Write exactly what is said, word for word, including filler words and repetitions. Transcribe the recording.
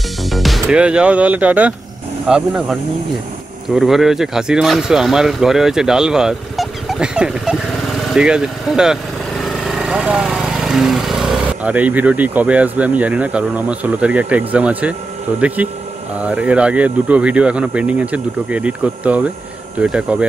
ঠিক আছে, যাও তাহলে, টাটা। খাবি না ঘরে নিয়ে গিয়ে? তোর ঘরে হয়েছে খাসির মাংস, আমার ঘরে হয়েছে ডাল ভাত। ঠিক আছে, টাটা। হুম। আর এই ভিডিওটি কবে আসবে আমি জানি না, কারণ আমার ষোলো তারিখে একটা এক্সাম আছে, তো দেখি। আর এর আগে দুটো ভিডিও এখনও পেন্ডিং আছে, দুটোকে এডিট করতে হবে। তো এটা কবে